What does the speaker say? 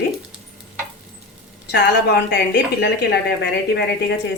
చాలా బాగుంటాయండి. పిల్లలకి ఇలా వెరైటీ వెరైటీగా చేసి.